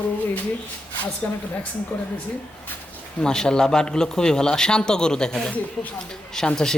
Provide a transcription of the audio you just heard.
এই যে আজকে আমি একটা ভ্যাকসিন করে দিয়েছি। মাশাআল্লাহ, বাটগুলো খুবই ভালো, শান্ত গরু দেখা যায়। জি, খুব শান্ত। শান্ত।